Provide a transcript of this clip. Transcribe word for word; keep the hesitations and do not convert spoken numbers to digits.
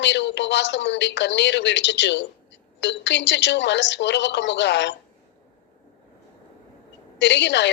మీరు ఉపవాసముండి కన్నీరు విడుచుచు దుఃఖించుచు మనస్పూర్వకముగా తిరిగి నా.